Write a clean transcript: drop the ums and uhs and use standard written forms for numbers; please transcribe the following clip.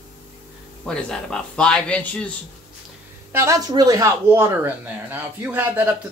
What is that, about 5 inches? Now that's really hot water in there. Now if you had that up to